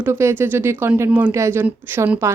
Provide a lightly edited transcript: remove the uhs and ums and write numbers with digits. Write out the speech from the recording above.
পেজে যদি content monetization পান।